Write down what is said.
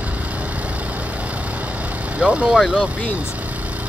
Y'all know I love beans.